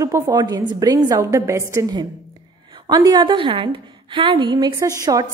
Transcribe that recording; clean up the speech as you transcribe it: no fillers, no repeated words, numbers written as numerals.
Group of audience brings out the best in him. On the other hand, Harry makes a short